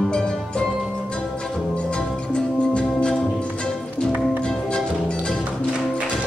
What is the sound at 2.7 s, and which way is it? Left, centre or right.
Music, left.